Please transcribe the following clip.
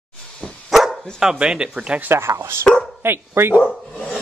This is how Bandit protects the house. Hey, where you going?